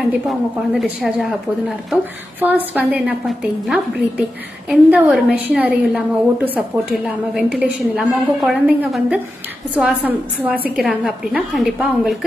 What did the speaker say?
கண்டிப்பாக உங்கள் குழந்தை டிஸ்சார்ஜ் ஆக போகுதுன்னு அர்த்தம். ஃபர்ஸ்ட் வந்து என்ன பார்த்தீங்கன்னா ப்ரீத்திங். எந்த ஒரு மெஷினரியும் இல்லாமல், O2 support இல்லாமல், வென்டிலேஷன் இல்லாமல் உங்கள் குழந்தைங்க வந்து சுவாசிக்கிறாங்க அப்படின்னா கண்டிப்பாக அவங்களுக்கு